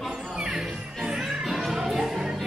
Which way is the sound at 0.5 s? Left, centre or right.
Centre.